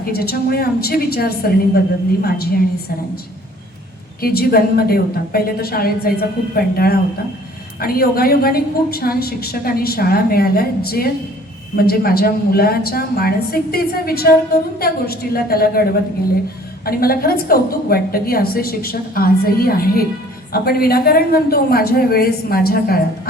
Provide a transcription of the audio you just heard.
की ज्याच्यामुळे आमची विचारसरणी बदलली, माझी आणि सरांची. KG 1मध्ये होता. पहिले तर शाळेत जायचा खूप कंटाळा होता आणि योगायोगाने खूप छान शिक्षक आणि शाळा मिळाल्या, जे म्हणजे माझ्या मुलाच्या मानसिकतेचा विचार करून त्या गोष्टीला त्याला घडवत गेले. आणि मला खरंच कौतुक वाटतं की असे शिक्षक आजही आहेत. आपण विनाकारण म्हणतो माझ्या वेळेस, माझ्या काळात.